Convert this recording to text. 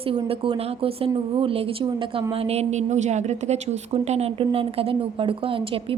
ఉండకు, నా కోసం నువ్వు లెగిచి ఉండకమ్మా, నేను నిన్ను జాగ్రత్తగా చూసుకుంటాను అంటున్నాను కదా, నువ్వు పడుకో అని చెప్పి.